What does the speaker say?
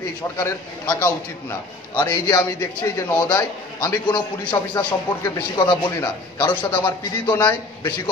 এই সরকারের থাকা উচিত না। আর এই যে আমি দেখছি এই যে নওদায়, আমি কোনো পুলিশ অফিসার সম্পর্কে বেশি কথা বলি না, কারোর সাথে আমার পীড়িত নাই, বেশি।